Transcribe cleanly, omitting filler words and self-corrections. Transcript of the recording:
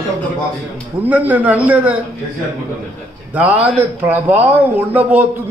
ఉందని నేను అనలేదే, దాని ప్రభావం ఉండబోతుంది.